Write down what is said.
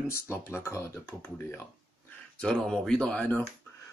Künstlerplakate populär. So, da haben wir wieder eine.